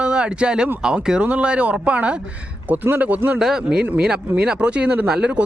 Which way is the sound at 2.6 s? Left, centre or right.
Right.